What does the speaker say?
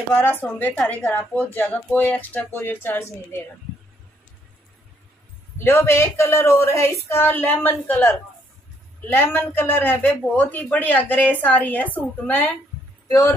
1250 में थारे घर पहुंच जाएगा, कोई extra courier charge नहीं देना। लो बे, एक कलर और है इसका, lemon colour, lemon colour है बे, बहुत ही बढ़िया ग्रेस आ रही है सूट में, प्योर।